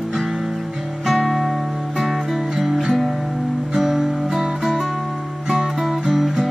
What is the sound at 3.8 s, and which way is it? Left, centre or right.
Music, centre.